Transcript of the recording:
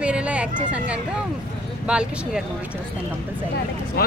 వేరేలా యాక్ట్ చేశాను కనుక బాలకృష్ణ గారి మూవీ చూస్తాను కంపల్సరీ.